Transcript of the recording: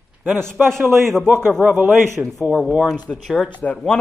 Then especially the book of Revelation forewarns the church that one